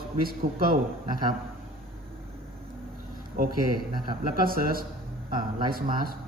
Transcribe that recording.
With Google นะครับ โอเคนะครับ แล้วก็ Search Live Smart.